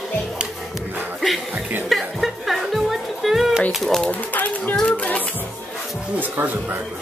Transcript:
No, I can't do that. I don't know what to do. Are you too old? I'm nervous. These cards are backwards.